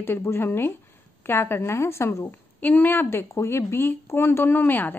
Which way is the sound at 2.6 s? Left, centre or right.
Left.